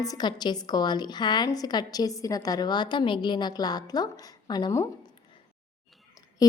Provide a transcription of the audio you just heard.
Cut చేసుకోవాలి. Hands cut చేసిన తర్వాత మిగిలిన క్లాత్లో మనము ఈ